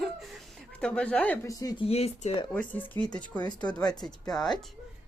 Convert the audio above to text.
Хто бажає, пишіть, є ось із квіточкою 125.